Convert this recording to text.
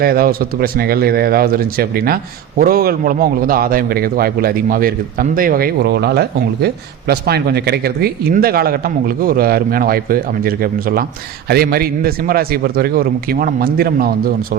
ஏதாவது சொத்து பிரச்சனைகள் இது ஏதாவது இருந்துச்சு அப்படின்னா உறவுகள் மூலமாக உங்களுக்கு வந்து ஆதாயம் கிடைக்கிறதுக்கு வாய்ப்புகள் அதிகமாகவே இருக்குது. தந்தை வகை உறவுகளால் உங்களுக்கு ப்ளஸ் பாயிண்ட் கொஞ்சம் கிடைக்கிறதுக்கு இந்த காலகட்டம் உங்களுக்கு ஒரு அருமையான வாய்ப்பு அமைஞ்சிருக்கு அப்படின்னு சொல்லலாம். அதே மாதிரி இந்த சிம்மராசியை பொறுத்த வரைக்கும் ஒரு முக்கியமான மந்திரம் நான் வந்து ஒன்று சொல்கிறேன்.